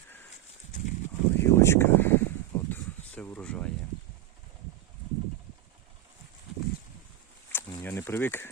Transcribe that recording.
Гілочка, от все врожає. Я не привик.